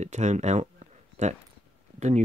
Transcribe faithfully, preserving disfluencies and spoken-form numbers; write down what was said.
It turned out that the new.